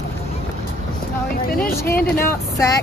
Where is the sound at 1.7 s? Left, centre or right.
Centre.